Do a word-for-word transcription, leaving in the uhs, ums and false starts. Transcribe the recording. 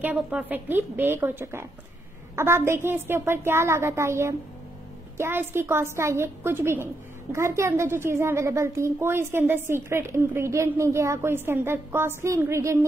है वो perfectly bake हो चुका है। अब आप देखें इसके ऊपर क्या लागत आई है, क्या इसकी कॉस्ट आई है, कुछ भी नहीं। घर के अंदर जो चीज़ें अवेलेबल थी, कोई इसके अंदर सीक्रेट इंग्रेडिएंट नहीं गया, कोई इसके अंदर कॉस्टली इंग्रेडिएंट नहीं।